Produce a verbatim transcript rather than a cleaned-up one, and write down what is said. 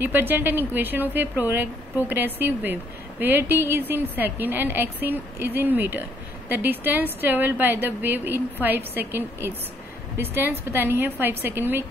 Represent an equation of a progressive wave where t is in second and x in is in meter. The distance traveled by the wave in five second is. Distance बतानी है five second में।